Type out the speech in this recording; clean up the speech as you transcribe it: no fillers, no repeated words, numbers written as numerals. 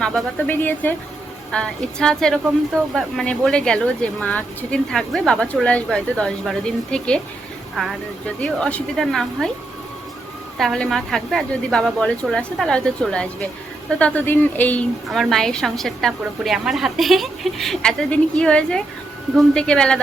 মা বাবা তো বেরিয়েছে, ইচ্ছা আছে এরকম তো মানে বলে গেল যে মা কিছুদিন থাকবে, বাবা চলে আসবে হয়তো 10-12 দিন থেকে। আর যদি অসুবিধা না হয় তাহলে মা থাকবে, আর যদি বাবা বলে চলে আসে তাহলে হয়তো চলে আসবে। তো ততদিন এই আমার মায়ের সংসারটা পুরোপুরি আমার হাতে। এতদিন কি হয়েছে, ঘুম থেকে বেলা।